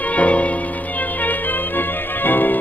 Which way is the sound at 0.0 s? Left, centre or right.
Left.